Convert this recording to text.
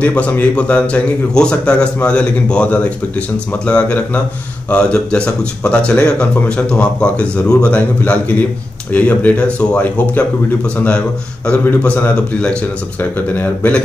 बस हम यही बताना चाहेंगे कि हो सकता है अगस्त में आ जाए, लेकिन बहुत ज़्यादा एक्सपेक्टेशंस मत लगा के रखना। जब जैसा कुछ पता चलेगा कंफर्मेशन तो हम आपको आके ज़रूर बताएंगे। फिलहाल के लिए यही अपडेट है। सो I hope कि आपको वीडियो पसंद आएगा। अगर वीडियो पसंद आया तो please like channel subscribe कर देना यार, बेल।